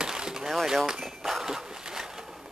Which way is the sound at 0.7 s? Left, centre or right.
Centre.